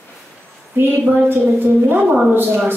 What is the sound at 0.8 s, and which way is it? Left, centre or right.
A woman's voice, right.